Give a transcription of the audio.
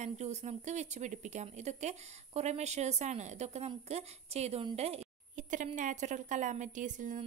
Mangroves നമുക്ക് വെച്ച് പിടിപ്പിക്കാം. ഇതൊക്കെ കുറേ മെഷേഴ്സാണ്. ഇതൊക്കെ നമുക്ക് ചെയ്തുകൊണ്ട് ഇത്തരം നാച്ചുറൽ കലാമിറ്റീസിൽ നിന്ന്.